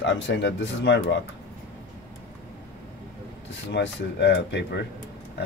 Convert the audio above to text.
I'm saying that this is my rock, this is my paper.